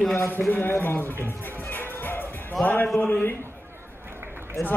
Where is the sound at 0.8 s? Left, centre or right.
Left.